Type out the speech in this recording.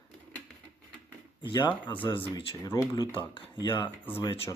Я зазвичай роблю так. Я з вечора.